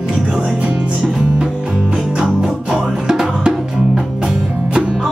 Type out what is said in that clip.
Не говорите никому только.